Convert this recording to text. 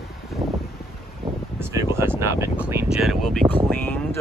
This vehicle has not been cleaned yet. It will be cleaned.